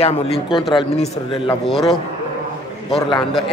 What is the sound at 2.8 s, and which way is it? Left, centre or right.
Speech, left.